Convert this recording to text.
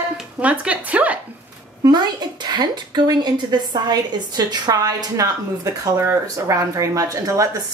Let's get to it. My intent going into this side is to try to not move the colors around very much and to let the